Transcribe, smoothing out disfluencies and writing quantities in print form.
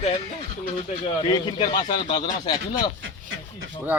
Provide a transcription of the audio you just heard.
এখানকার মাছ আর বাজার মাছ এক হলো।